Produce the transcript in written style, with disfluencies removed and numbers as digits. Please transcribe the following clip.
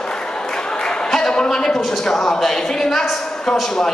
Heather, one of my nipples just got hard there. You feeling that? Of course you are.